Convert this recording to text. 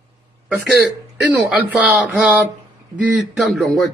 Parce que ino Alpha xa di tan dɔngɔ.